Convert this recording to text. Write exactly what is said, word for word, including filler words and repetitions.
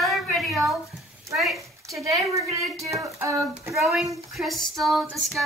Another video. Right, today we're gonna do a growing crystal discovery.